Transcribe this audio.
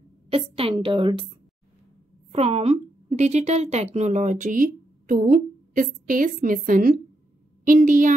standards. From digital technology to space mission, India.